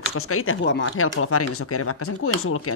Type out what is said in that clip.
Koska itse huomaa, että helpolla fariinisokeri, vaikka sen kuin sulkee,